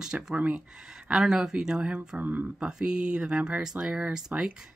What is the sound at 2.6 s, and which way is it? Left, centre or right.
Speech, centre.